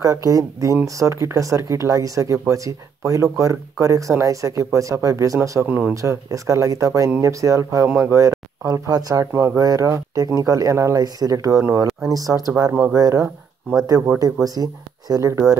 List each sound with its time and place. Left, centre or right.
0.0 s speech: right
5.7 s speech: centre
5.9 s speech: right
14.2 s speech: right